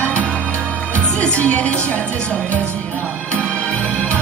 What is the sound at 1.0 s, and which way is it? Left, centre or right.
Speech, left.